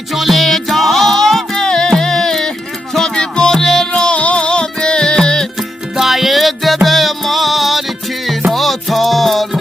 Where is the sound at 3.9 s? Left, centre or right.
Left.